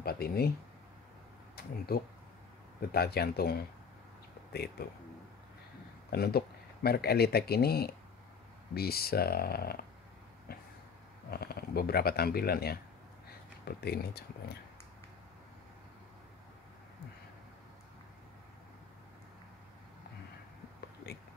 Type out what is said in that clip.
Ini untuk detak jantung seperti itu. Dan untuk merek Elitech ini bisa beberapa tampilan ya, seperti ini contohnya.